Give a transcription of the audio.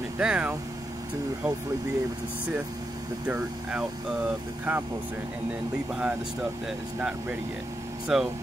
It down to hopefully be able to sift the dirt out of the composter and then leave behind the stuff that is not ready yet. So.